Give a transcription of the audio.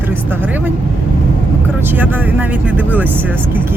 300 гривень. Ну, коротше, я навіть не дивилася, скільки.